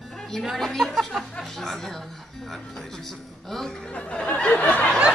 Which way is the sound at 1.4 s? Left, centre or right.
Centre.